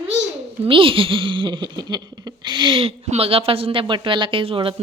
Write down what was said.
मी मगापासून त्या बटव्याला काही सोडत.